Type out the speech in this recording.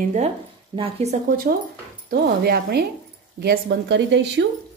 અંદર નાખી શકો છો. તો હવે આપણે ગેસ બંધ કરી દઈશું.